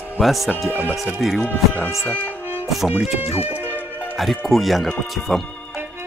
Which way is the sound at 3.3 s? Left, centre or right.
Right.